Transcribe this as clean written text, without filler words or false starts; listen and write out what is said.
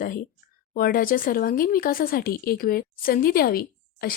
आहे. वॉर्डाच्या सर्वांगीण विकासासाठी एक वेळ संधी द्यावी. अशी.